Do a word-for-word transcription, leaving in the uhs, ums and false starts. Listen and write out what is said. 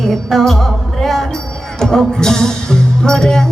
ตอบรักอกหักเพราะรัก